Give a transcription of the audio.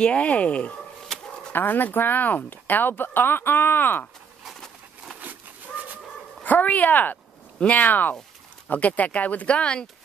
Yay. On the ground. Elbow, uh-uh. Hurry up. Now. I'll get that guy with the gun.